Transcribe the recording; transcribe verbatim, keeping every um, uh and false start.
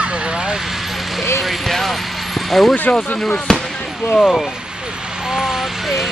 The horizon. Straight down. I wish I was in New Whoa. Oh, thank.